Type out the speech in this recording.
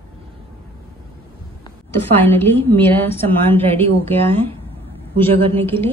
तो फाइनली मेरा सामान रेडी हो गया है पूजा करने के लिए।